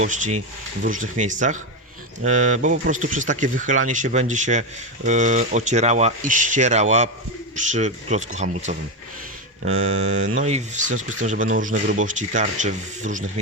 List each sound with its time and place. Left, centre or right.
0.0 s speech: right